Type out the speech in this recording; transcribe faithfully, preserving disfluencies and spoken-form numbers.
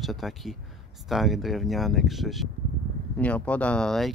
Taki stary drewniany krzyż. Nieopodal alejki.